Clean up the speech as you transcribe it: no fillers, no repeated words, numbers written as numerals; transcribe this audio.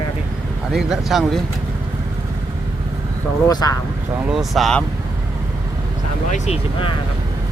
อันนี้ช่างดูดิ 2 โล 3 2 โล 3 345ครับ